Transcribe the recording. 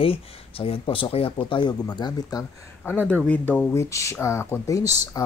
Okay? So, ayan po. So, kaya po tayo gumagamit ng another window which contains